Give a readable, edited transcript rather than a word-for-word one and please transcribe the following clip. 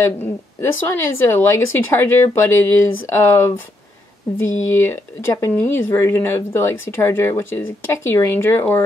This one is a Legacy Charger, but it is of the Japanese version of the Legacy Charger, which is Gekiranger, or